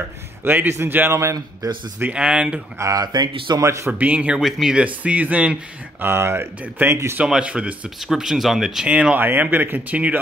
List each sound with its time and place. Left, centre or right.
0.4 s a man's voice: right
1.2 s a man's voice: right
2.1 s speech: centre
2.8 s speech: right
3.5 s a man's voice: right
4.0 s speech: right
4.4 s speech: centre
4.7 s speech: right
5.9 s a man's voice: right
7.4 s speech: right
8.1 s speech: centre
8.8 s speech: centre
9.2 s speech: right